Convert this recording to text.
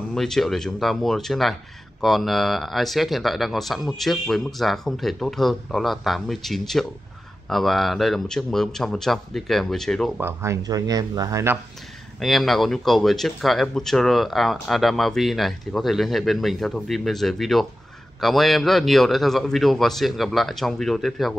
80 triệu để chúng ta mua được chiếc này. Còn ICS hiện tại đang có sẵn một chiếc với mức giá không thể tốt hơn, đó là 89 triệu. Và đây là một chiếc mới 100% đi kèm với chế độ bảo hành cho anh em là 2 năm. Anh em nào có nhu cầu về chiếc KF Bucherer Adama V này thì có thể liên hệ bên mình theo thông tin bên dưới video. Cảm ơn em rất là nhiều đã theo dõi video và xin hẹn gặp lại trong video tiếp theo.